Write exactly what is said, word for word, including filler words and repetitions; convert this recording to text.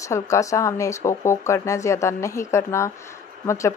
हल्का सा हमने इसको कुक करना है, ज़्यादा नहीं करना, मतलब।